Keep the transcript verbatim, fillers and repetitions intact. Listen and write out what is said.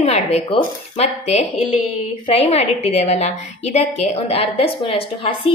ಮಾಡಬೇಕು. ಮತ್ತೆ ಇಲ್ಲಿ ಫ್ರೈ ಮಾಡಿಟ್ಟಿದ್ದೇವಲ್ಲ, ಇದಕ್ಕೆ ಒಂದು ಅರ್ಧ ಸ್ಪೂನಷ್ಟು ಹಸಿ.